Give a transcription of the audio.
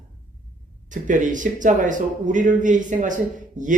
특별히 십자가에서 우리를 위해 희생하신